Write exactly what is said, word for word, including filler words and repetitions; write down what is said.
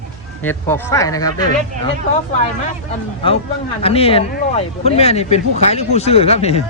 เห็ดพอฝ้ายนะครับเด้อ เฮ็ดเพาะไฟมาอัน เอา วังหัน อันนี้ สองร้อย คุณแม่นี่เป็นผู้ขายหรือผู้ซื้อครับนี่